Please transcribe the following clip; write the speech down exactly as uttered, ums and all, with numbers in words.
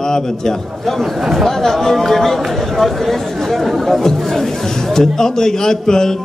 Abend, ja. Den André Greipel.